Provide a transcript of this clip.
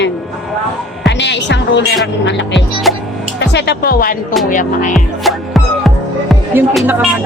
Ano yan, isang ruler ang malaki. Kasi ito po, 1-2 yung mga yan. Yung pinakamalaki.